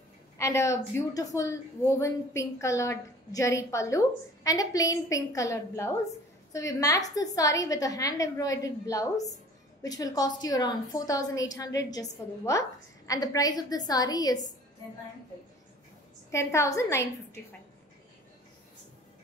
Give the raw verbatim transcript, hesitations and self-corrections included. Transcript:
And a beautiful woven pink colored jari pallu and a plain pink colored blouse. So we matched the sari with a hand embroidered blouse, which will cost you around four thousand eight hundred just for the work. And the price of the sari is ten thousand nine hundred fifty-five.